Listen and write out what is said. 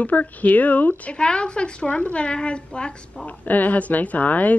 Super cute. It kind of looks like Storm, but then it has black spots. And it has nice eyes.